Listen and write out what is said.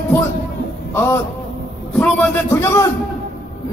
트루먼 대통령은.